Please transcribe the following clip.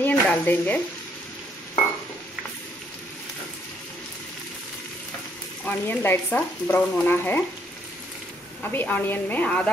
Onion डाल देंगे। Onion light सा ब्राउन होना है। अभी ऑनियन में आधा